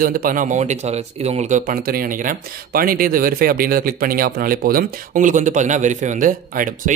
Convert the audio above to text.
இது வந்து பார்த்தீங்கன்னா மவுண்டன் சார்ஜஸ், இது உங்களுக்கு பண்ண தெரியும் நினைக்கிறேன். பண்ணிட்டு இது வெரிஃபை அப்படின்றத கிளிக் பண்ணிங்க அப்படின்னாலே போதும், உங்களுக்கு வந்து பார்த்தீங்கன்னா வெரிஃபை வந்து ஆகிடும். ஸோ.